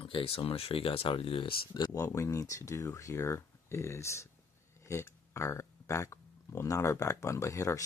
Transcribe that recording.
Okay, so I'm going to show you guys how to do this. What we need to do here is hit our back, well, not our back button, but hit our